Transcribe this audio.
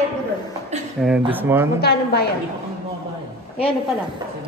And this one. Magkano bayad? Eh, ano pala?